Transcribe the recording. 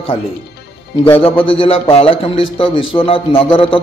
ଖାଲି। ଗଜପତି ଜିଲ୍ଲା ପାରଳାଖେମୁଣ୍ଡିସ୍ଥ ବିଶ୍ୱନାଥ ନଗର।